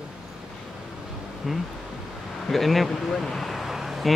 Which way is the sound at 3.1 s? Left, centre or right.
Centre.